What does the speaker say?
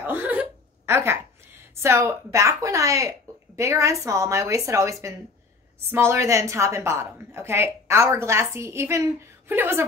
Okay, so back when I, bigger and small, my waist had always been smaller than top and bottom, okay? Hourglassy, even when it was a